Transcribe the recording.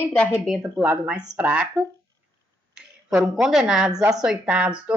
Arrebenta para o lado mais fraco. Foram condenados, açoitados,